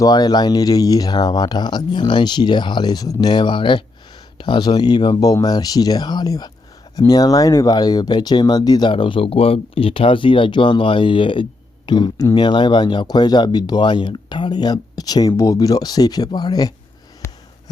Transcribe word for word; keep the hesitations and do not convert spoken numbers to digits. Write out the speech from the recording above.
သွားတဲ့ line လေးတွေရေးထားတာပါ။ဒါအမြန်လိုင်းရှိတဲ့ဟာလေးဆိုနဲပါတယ်ဒါဆိုရင် even ပုံမှန်ရှိတဲ့ဟာလေးပါ။အမြန်လိုင်းတွေပါတယ်ဘယ်ချိန်မှသိတာတော့ဆိုကိုကရထားစီးတာကျွမ်းသွားရဲ့သူအမြန်လိုင်းပါညာခွဲကြပြီးသွားရင်ဒါတွေကအချိန်ပိုပြီးတော့အစိတ်ဖြစ်ပါတယ်။